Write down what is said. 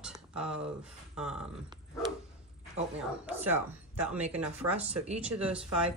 Of oatmeal. So that will make enough for us. So each of those 5